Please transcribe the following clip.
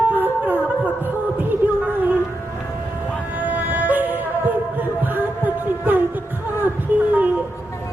ฟ้ากราบขอโทษพี่ด้วย ที่เฟื่องฟ้าตัดสินใจจะฆ่าพี่